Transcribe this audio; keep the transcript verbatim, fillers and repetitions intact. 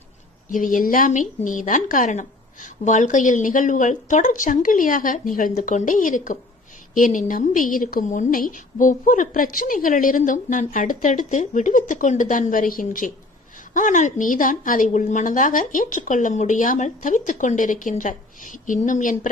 இது எல்லாமே நீதான் காரணம். வாழ்க்கையில் நிகழ்வுகள் தொடர் சங்கிலியாக நிகழ்ந்து கொண்டே இருக்கும். என்னை நம்பி இருக்கும் உன்னை ஒவ்வொரு பிரச்சனைகளிலிருந்தும் நான் அடுத்தடுத்து விடுவித்துக் கொண்டுதான் வருகின்றேன். ஆனால் நீதான் அதை உள்மனதாக ஏற்றுக்கொள்ள முடியாமல் தவித்துக் கொண்டிருக்கின்றாய். இன்னும் என்.